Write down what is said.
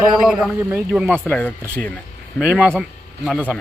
കുറവുള്ളവർക്കാണെങ്കിൽ May June മാസത്തിലാണ് ഇത് കൃഷി ചെയ്യുന്നത്. മെയ് മാസം നല്ല സമയം.